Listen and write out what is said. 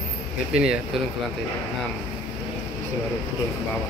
Lift ini ya, turun ke lantai 6. Terus baru turun ke bawah.